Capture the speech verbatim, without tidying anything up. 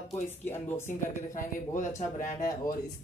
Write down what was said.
आपको इसकी अनबॉक्सिंग करके दिखाएंगे। बहुत अच्छा ब्रांड है और इस।